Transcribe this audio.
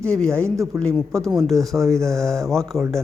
BJP 5.33% வாக்குகளுடன்.